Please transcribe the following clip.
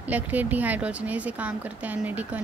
Lactate dehydrogenase ये काम करता है NAD को।